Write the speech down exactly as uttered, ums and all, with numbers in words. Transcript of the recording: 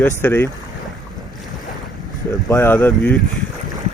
Göstereyim. Şöyle bayağı da büyük.